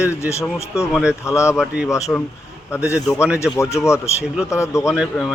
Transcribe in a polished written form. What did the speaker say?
যে সমস্ত মানে থালা বাটি বাসন, তাদের যে দোকানের যে বর্জ্য পদার্থ, সেগুলো তারা দোকানে।